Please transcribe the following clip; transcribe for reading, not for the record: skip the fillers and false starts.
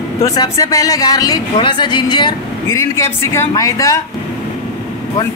तो सबसे पहले गार्लिक, थोड़ा सा ginger, green capsicum, मैदा,